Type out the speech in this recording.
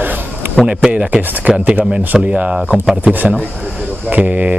Un EP d'aquest que antigament solia compartir-se, no? Que